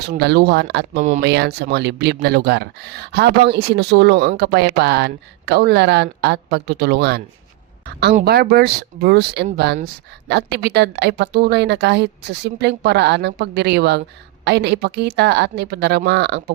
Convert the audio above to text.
Kasundaluhan at mamamayan sa mga liblib na lugar habang isinusulong ang kapayapaan, kaunlaran at pagtutulungan. Ang Barbers, Brews and Bands na aktibidad ay patunay na kahit sa simpleng paraan ng pagdiriwang ay naipakita at naipadarama ang